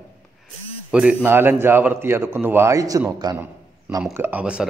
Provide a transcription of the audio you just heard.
ഒരു നാലഞ്ചാവർത്തി അതൊക്കെ ഒന്ന് വായിച്ചു നോക്കാനും നമുക്ക് അവസരം.